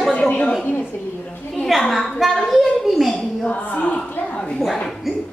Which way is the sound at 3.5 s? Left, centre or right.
Left.